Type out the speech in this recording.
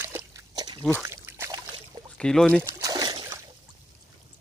Sekilo ini.